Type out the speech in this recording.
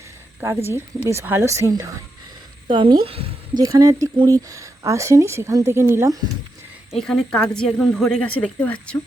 কাগজির বেশ ভালো সেন্ট হয়। তো আমি যেখানে আর কি কুঁড়ি আসেনি সেখান থেকে নিলাম। এখানে কাগজি একদম ধরে গেছে, দেখতে পাচ্ছ।